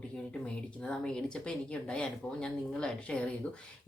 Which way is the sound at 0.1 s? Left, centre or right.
Centre.